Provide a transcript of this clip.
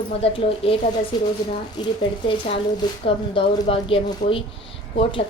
మొదట్లో ఏకాదశి రోజున ఇది పెడితే చాలు, దుఃఖం దౌర్భాగ్యము పోయి కోట్ల.